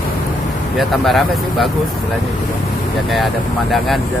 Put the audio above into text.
Ya tambah rame sih, bagus istilahnya gitu. Ya kayak ada pemandangan.